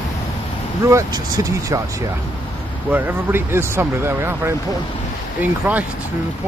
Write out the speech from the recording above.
Ruach City Church here, where everybody is somebody. There we are, very important in Christ.